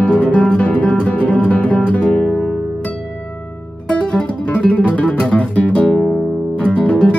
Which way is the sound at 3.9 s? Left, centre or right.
Left.